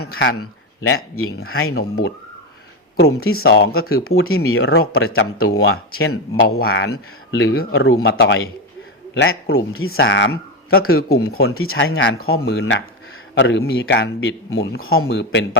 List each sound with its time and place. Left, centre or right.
0.0 s speech: left
1.7 s speech: left
3.2 s speech: left
3.4 s speech: left
7.7 s speech: left
10.0 s speech: left
12.5 s speech: left